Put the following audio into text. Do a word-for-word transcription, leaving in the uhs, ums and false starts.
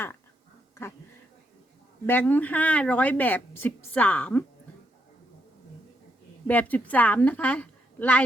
ค่ะ แบงค์ห้าร้อยแบบสิบสาม แบบสิบสามนะคะ ลาย